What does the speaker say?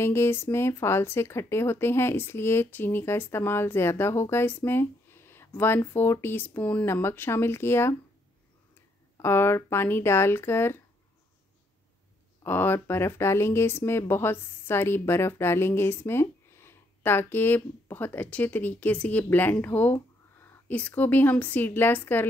इसमें फालसे खट्टे होते हैं, इसलिए चीनी का इस्तेमाल ज़्यादा होगा। इसमें 1/4 टीस्पून नमक शामिल किया और पानी डालकर और बर्फ़ डालेंगे इसमें, बहुत सारी बर्फ़ डालेंगे इसमें ताकि बहुत अच्छे तरीके से ये ब्लेंड हो। इसको भी हम सीडलेस कर।